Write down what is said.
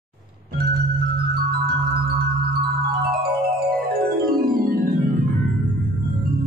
(no speech)